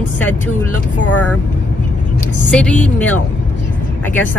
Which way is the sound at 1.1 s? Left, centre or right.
Left.